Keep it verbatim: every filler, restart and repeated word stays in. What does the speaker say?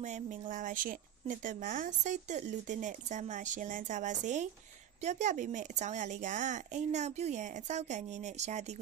ပဲမင်္ဂလာပါရှင်။နှစ်သက်မှာစိတ်သက်လူသစ်နဲ့ကျမ်းမာရှင်လန်းကြပါစေ။ပြောပြပေးမယ့်အကြောင်းအရာလေးကအိမ်ထောင်ပြုရန်အကြောက်ကန်ခြင်းနဲ့ရာသီ။